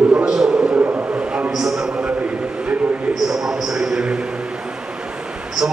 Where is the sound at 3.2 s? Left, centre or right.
Centre.